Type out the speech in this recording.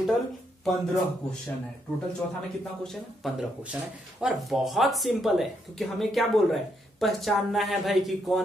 Total 15 question है। Total चौथा में कितना क्वेश्चन है? 15 क्वेश्चन है। और बहुत सिंपल है, क्योंकि हमें क्या बोल रहा है, पहचानना है भाई कि कौन।